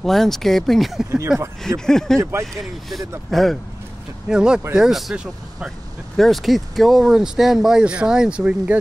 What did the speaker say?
Landscaping. And your bike can't even fit in the park. Yeah, look, But it's an official park. There's Keith. Go over and stand by his sign so we can get.